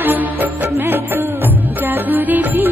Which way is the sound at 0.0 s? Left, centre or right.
Right.